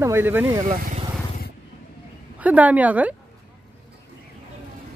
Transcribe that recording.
मैले पनि। ल दामी आएको है।